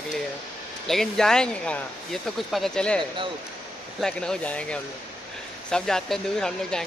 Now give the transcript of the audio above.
लिए, लेकिन जाएंगे कहाँ ये तो कुछ पता चले। लखनऊ जाएंगे हम लोग, सब जाते हैं दूर, हम लोग जाएंगे।